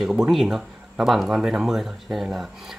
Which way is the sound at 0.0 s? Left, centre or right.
Centre.